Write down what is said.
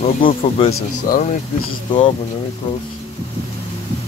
No good for business. I don't know if this is too open. Let me close.